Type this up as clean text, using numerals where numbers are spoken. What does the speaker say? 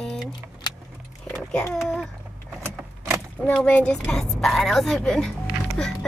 Here we go. Mailman just passed by and I was hoping.